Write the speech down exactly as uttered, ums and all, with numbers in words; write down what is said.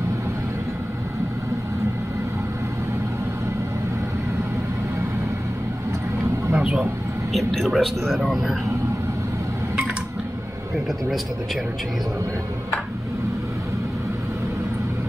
Might as well empty the rest of that on there. I'm gonna put the rest of the cheddar cheese on there.